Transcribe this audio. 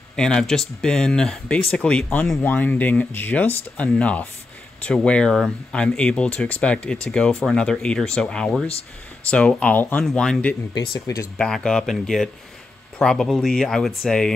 And I've just been basically unwinding just enough to where I'm able to expect it to go for another 8 or so hours. So I'll unwind it and basically just back up and get probably, I would say,